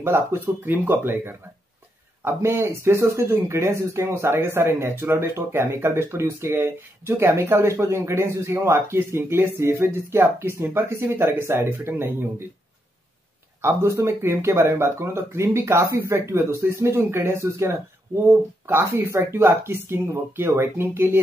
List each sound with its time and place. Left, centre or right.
0.0 s speech: right
13.6 s speech: right